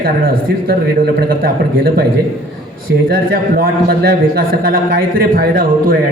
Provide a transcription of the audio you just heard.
कारणं असतील तर रिडेव्हलपमेंट करता आपण गेलं पाहिजे. शेजारच्या प्लॉटमधल्या विकासकाला काहीतरी फायदा होतो आहे.